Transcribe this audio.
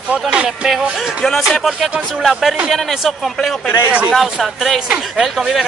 Foto en el espejo. Yo no sé por qué con su BlackBerry tienen esos complejos pendejos. Causa, Tracy, él convive.